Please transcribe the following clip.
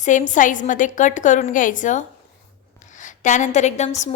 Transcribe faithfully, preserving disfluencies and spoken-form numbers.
Same साईजमध्ये cut करून घ्यायचं. त्यानंतर एकदम स्मूथ.